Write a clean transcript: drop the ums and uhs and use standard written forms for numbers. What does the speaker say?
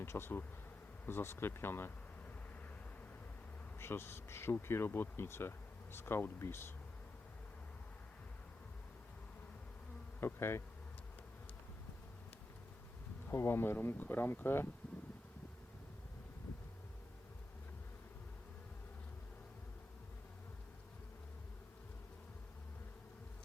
Czasu zasklepione przez pszczółki robotnice Scout Bees. Ok. Chowamy ramkę.